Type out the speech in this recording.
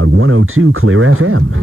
102 Clear FM.